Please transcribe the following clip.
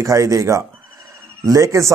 दिखाई देगा। लेकिन।